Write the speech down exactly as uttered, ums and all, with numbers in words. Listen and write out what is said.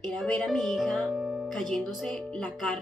Era ver a mi hija cayéndose la carne.